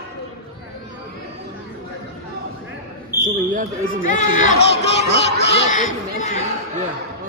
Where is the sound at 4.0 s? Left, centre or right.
Left.